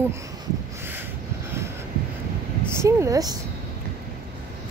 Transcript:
Sinless.